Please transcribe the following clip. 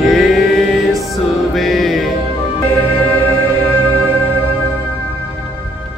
இயேசுவே.